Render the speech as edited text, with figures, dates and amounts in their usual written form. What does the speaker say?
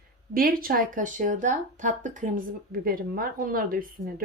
1 çay kaşığı da tatlı kırmızı biberim var. Onları da üstüne.